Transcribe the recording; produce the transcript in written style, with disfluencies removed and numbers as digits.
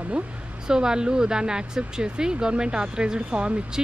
So వాళ్ళు దాన్ని accept చేసి government authorised form ఇచ్చి.